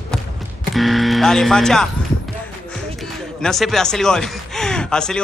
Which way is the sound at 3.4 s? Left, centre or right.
Centre.